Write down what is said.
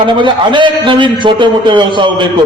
ठाण्यामध्ये अनेक नवीन छोटे मोठे व्यवसाय उभे करू.